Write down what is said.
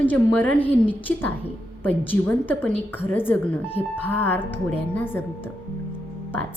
म्हणजे मरण हे निश्चित आहे, पण जिवंतपणी खरं जगणं हे फार थोड्यांना जमतं. 5.